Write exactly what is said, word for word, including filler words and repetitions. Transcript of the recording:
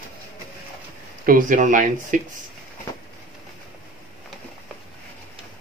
Two zero nine six.